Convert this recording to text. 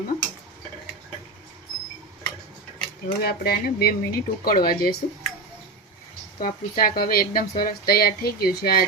તો હવે આપણે આને 2 મિનિટ ઉકળવા દેશું. તો આપણું શાક હવે એકદમ સરસ તૈયાર થઈ ગયું છે. આ.